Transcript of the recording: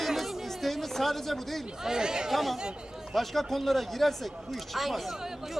İsteğimiz sadece bu değil mi? Evet. Tamam. Başka konulara girersek bu iş çıkmaz.